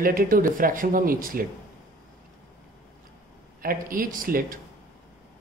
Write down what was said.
Related to refraction from each slit. At each slit,